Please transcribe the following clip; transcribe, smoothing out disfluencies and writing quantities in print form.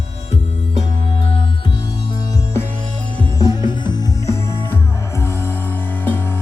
(no speech)